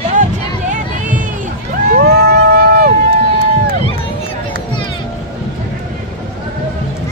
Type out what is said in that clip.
Go Jim Dandies! Woo!